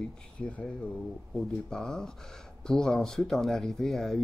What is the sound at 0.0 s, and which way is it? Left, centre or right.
Speech, centre.